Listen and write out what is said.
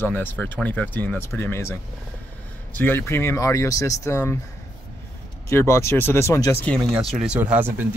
On this for 2015, that's pretty amazing. So you got your premium audio system, gearbox here. So this one just came in yesterday, so it hasn't been